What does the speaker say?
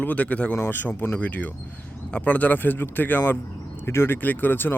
দেখতে থাকুন আমার সম্পূর্ণ ভিডিও। আপনারা যারা ফেসবুক থেকে আমার ভিডিওটি ক্লিক করেছেন,